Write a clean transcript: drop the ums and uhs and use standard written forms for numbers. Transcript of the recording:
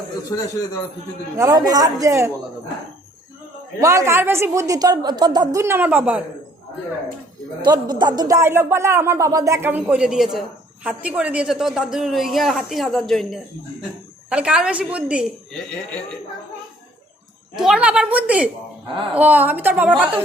সরে সরে দাঁড়া, পিছু দিকে। দাঁড়াও, ভাবছে। বল, কার বেশি বুদ্ধি, তোর তোর দাদুর না আমার বাবার? তোর দাদুর ডায়লগ বল, আর আমার বাবা দেখ কেমন করে দিয়েছে, হাতি করে দিয়েছে তোর দাদুর ইয়ে হাতি সাজার জন্য। তাহলে কার বেশি বুদ্ধি? তোর বাবার বুদ্ধি? ও, আমি তোর বাবার কথা।